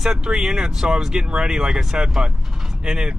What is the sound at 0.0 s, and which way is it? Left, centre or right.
Speech, centre.